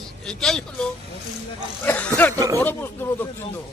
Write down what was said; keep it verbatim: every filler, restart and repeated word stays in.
এটাই হলো একটা বড় প্রশ্নবোধক চিহ্ন।